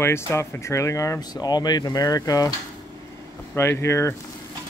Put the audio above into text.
Stuff and trailing arms, all made in America, right here.